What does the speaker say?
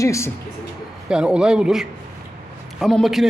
Kesinlikle. Yani olay budur. Ama makine